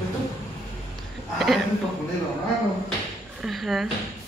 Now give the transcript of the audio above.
Ah, esto es para poner la mano. Ajá.